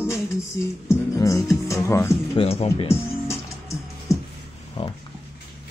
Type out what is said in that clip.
很快，非常方便。好。